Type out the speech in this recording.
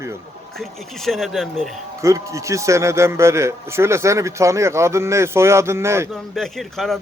42 seneden beri. 42 seneden beri. Şöyle seni bir tanıyak. Adın ne, soyadın ne? Adım Bekir.